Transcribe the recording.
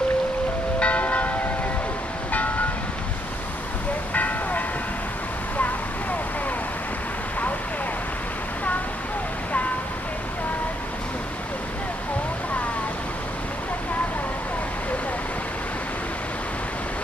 原民贵宾杨月美小姐、张富祥先生，请至服务台，您的家人在此等。